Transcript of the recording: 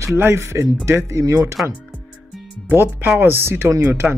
Life and death in your tongue. Both powers sit on your tongue.